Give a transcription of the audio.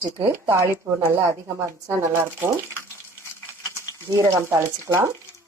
தாளிப்பு நல்லா அதிகமாக இருந்துச்சுன்னா நல்லாயிருக்கும். ஜீரகம் தாளிச்சுக்கலாம்.